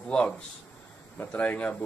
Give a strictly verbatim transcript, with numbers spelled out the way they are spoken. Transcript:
Vlogs. Matry nga.